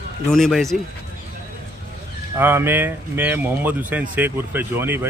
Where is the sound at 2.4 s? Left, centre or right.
Centre.